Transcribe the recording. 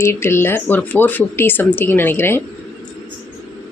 Rate இல்லை, ஒரு 450 சம்திங்னு நினைக்கிறேன்.